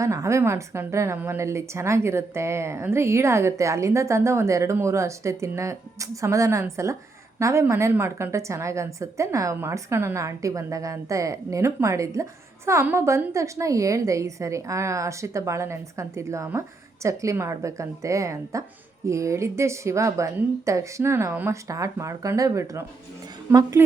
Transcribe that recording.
ನಾವೇ ಮಾಡಿಸ್ಕೊಂಡ್ರೆ ನಮ್ಮ ಮನೇಲಿ ಚೆನ್ನಾಗಿರುತ್ತೆ, ಅಂದರೆ ಈಡಾಗುತ್ತೆ. ಅಲ್ಲಿಂದ ತಂದ ಒಂದು ಎರಡು ಮೂರು ಅಷ್ಟೇ ತಿನ್ನೋ ಸಮಾಧಾನ ಅನಿಸಲ್ಲ. ನಾವೇ ಮನೇಲಿ ಮಾಡ್ಕೊಂಡ್ರೆ ಚೆನ್ನಾಗಿ ಅನಿಸುತ್ತೆ, ನಾವು ಮಾಡಿಸ್ಕೊಳ್ಳೋಣ ಆಂಟಿ ಬಂದಾಗ ಅಂತ ನೆನಪು ಮಾಡಿದ್ಲು. ಸೊ ಅಮ್ಮ ಬಂದ ತಕ್ಷಣ ಹೇಳ್ದೆ, ಈ ಸರಿ ಹರ್ಷಿತ ಭಾಳ ನೆನ್ಸ್ಕೊಂತಿದ್ಲು ಅಮ್ಮ, ಚಕ್ಲಿ ಮಾಡಬೇಕಂತೆ ಅಂತ ಹೇಳಿದ್ದೆ. ಶಿವ ಬಂದ ತಕ್ಷಣ ನಮ್ಮಮ್ಮ ಸ್ಟಾರ್ಟ್ ಮಾಡ್ಕೊಂಡೇ ಬಿಟ್ರು. ಮಕ್ಕಳು.